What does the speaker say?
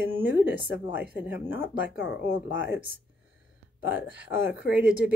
In newness of life in him, not like our old lives, but created to be.